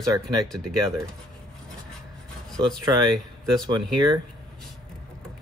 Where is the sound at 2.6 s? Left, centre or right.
Centre.